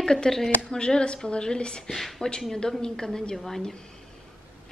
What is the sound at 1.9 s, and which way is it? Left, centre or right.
A woman's voice, centre.